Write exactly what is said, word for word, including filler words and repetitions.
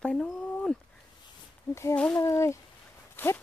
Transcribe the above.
ไปนู่น เป็นแถวเลย เห็ด